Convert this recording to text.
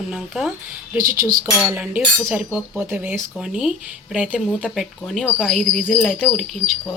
ఉన్నాక రుచి చూసుకోవాలండి. ఉప్పు సరిపోకపోతే వేసుకొని ఇప్పుడైతే మూత పెట్టుకొని ఒక 5 విజిల్లు అయితే ఉడికించుకోవాలి.